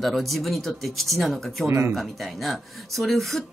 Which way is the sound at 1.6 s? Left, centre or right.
Right.